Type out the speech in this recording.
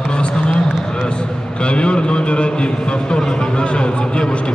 Красному. Раз. Ковер номер 1. Повторно приглашаются девушки.